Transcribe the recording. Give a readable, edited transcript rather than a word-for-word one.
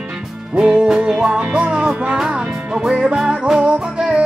Oh, I'm gonna find my way back home again.